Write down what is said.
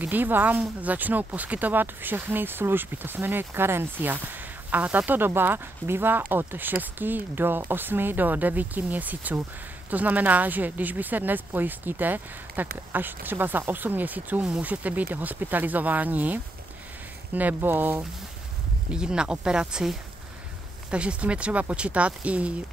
Kdy vám začnou poskytovat všechny služby. To se jmenuje karencia. A tato doba bývá od 6 do 8 do 9 měsíců. To znamená, že když vy se dnes pojistíte, tak až třeba za 8 měsíců můžete být hospitalizováni nebo jít na operaci. Takže s tím je třeba počítat i.